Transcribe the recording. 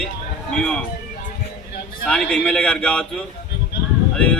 మేము స్థానిక ఎమ్మెల్యే గారు కావచ్చు, అదేవిధంగా.